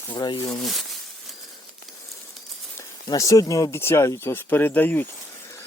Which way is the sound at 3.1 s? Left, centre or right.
Left.